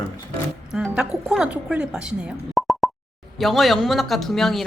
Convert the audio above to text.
딱 코코넛 초콜릿 맛이네요. 영어 영문학과 두 명이랑.